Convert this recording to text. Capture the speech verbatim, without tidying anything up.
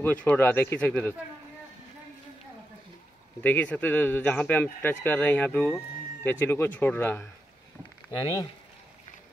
को छोड़ रहा है, देख ही सकते दोस्तों, देख ही सकते दोस्तों जहाँ पे हम टच कर रहे हैं यहाँ पे वो केचुली को छोड़ रहा है, यानी।